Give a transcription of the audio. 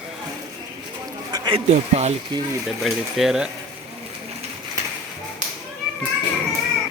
ಇದು ಪಾಲ್ಕಿ, ಇದು ಬೆಳ್ಳಿ ತೇರ.